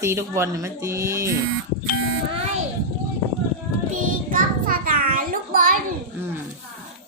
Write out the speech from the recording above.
ตีลูกบอลเนี่ยไม่ตี ไม่ ตีกับสนามลูกบอล อืม